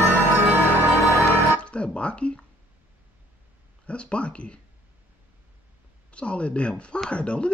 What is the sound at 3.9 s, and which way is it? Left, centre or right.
Speech, left.